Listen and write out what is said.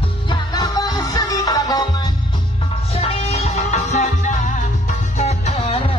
Jangan seni kagongan seni Sunda.